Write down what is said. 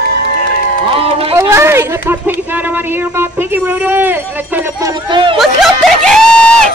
All right. All right. Let my piggies out. I want to hear about Piggy Rooter. Let's go, let's go, let's go. Let's go, Piggies!